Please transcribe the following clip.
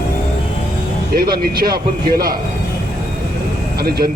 एकदा निश्चय आपण केला आणि.